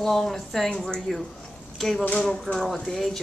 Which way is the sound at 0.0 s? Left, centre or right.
Centre.